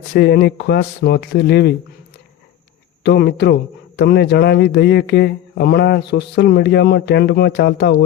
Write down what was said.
છે એની ખાસ નોંધ લેવી. તો મિત્રો, તમને જણાવી દઈએ કે હમણાં સોશિયલ મીડિયામાં ટ્રેન્ડમાં ચાલતા હોય.